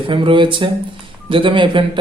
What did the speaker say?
FM রয়েছে। যদি আমি এফএমটা